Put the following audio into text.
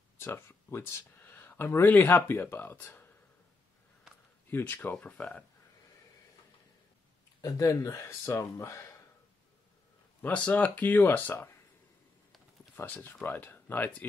Which I'm really happy about. Huge Cobra fan. And then some Masaaki Yuasa, if I said it right. Night